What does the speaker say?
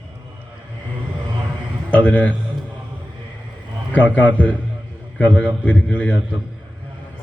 അതിന് കാക്കാട്ട് കഴകം പെരുങ്കളിയാട്ടം.